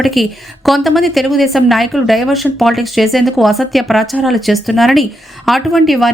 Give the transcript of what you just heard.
కొంతమంది తెలుగుదేశం నాయకులు diversion politics చేసేందుకు అసత్య ప్రచారాలు చేస్తున్నారని, అటువంటి వారి